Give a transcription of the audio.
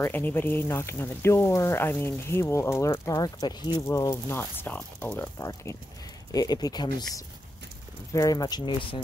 Anybody knocking on the door. I mean, he will alert bark, but he will not stop alert barking. It becomes very much a nuisance.